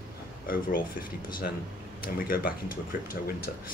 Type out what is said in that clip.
Overall 50%, and we go back into a crypto winter.